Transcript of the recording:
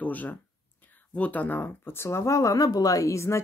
тоже. Вот она поцеловала. Она была изначально.